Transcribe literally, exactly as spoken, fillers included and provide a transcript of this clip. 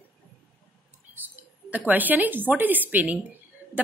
The question is, what is spinning? The